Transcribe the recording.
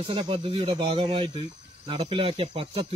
വികസന പദ്ധതിയുടെ ഭാഗമായിട്ട് നടപ്പിലാക്കിയ പച്ച.